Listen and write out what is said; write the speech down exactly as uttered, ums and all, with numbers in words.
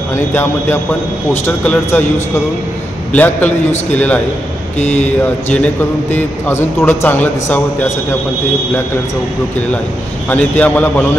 आणि त्यामध्ये आपण पोस्टर कलरचा यूज करून black colour use केलेला आहे की जेणेकरून ते अजून थोडं चांगलं दिसावं, त्यासाठी आपण ते ब्लॅक कलरचा उपयोग केलेला आहे. आणि ते आम्हाला बनवण्या.